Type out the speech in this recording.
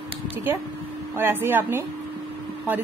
ठीक है। और ऐसे ही आपने।